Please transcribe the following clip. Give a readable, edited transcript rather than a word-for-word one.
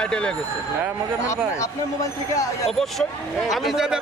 গেছে। হ্যাঁ মোজাম্মেল ভাই, আপনার মোবাইল থেকে অবশ্যই আমি যে।